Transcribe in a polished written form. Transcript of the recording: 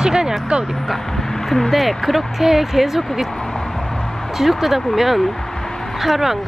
시간이 아까우니까. 근데 그렇게 계속 그게 지속되다 보면 하루 안